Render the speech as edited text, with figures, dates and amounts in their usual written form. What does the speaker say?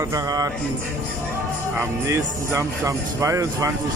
Verraten. Am nächsten Samstag, am 22.